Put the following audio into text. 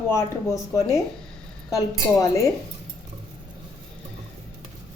Water పోసుకొని కలుపుకోవాలి.